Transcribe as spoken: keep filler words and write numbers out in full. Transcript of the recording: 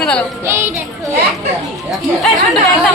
এই দেখো। এই।